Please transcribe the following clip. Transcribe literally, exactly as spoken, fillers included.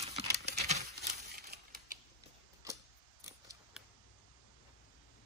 (no speech)